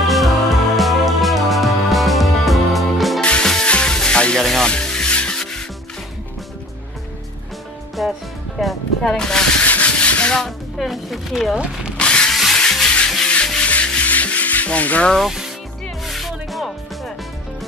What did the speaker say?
How are you getting on? Good, yeah, getting there. I'm about to finish the heel. Come on, girl. You see it all falling off, look.